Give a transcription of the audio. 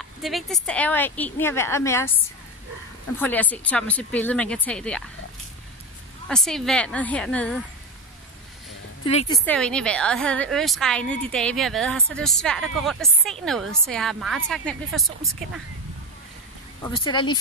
Det vigtigste er jo, at egentlig er vejret med os. Men prøv lige at se, Thomas, et billede, man kan tage der. Og se vandet hernede. Det vigtigste er jo egentlig vejret. Havde det øsregnet de dage, vi har været her, så er det jo svært at gå rundt og se noget. Så jeg er meget taknemmelig for, at solen skinner. Og bestiller lige.